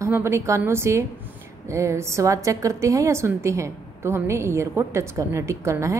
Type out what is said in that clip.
हम अपने कानों से स्वाद चेक करते हैं या सुनते हैं, तो हमने ईयर को टच करना, टिक करना है।